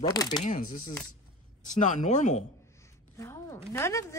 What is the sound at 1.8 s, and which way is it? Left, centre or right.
Speech, left.